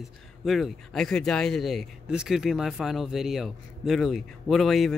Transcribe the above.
Literally, I could die today. This could be my final video. Literally, what do I even